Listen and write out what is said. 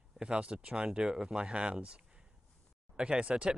if I was to try and do it with my hands. Okay, so tip